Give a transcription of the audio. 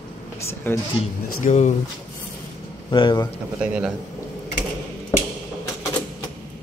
17. Let's go. Wala na ba? Napatay na lahat.